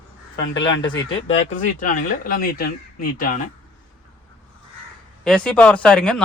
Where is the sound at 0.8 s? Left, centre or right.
Left.